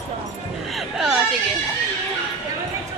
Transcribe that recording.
Oh, sige.